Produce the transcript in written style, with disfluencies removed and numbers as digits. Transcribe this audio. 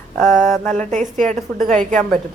നല്ല ടേസ്റ്റി ആയിട്ട് ഫുഡ് കഴിക്കാൻ പറ്റും.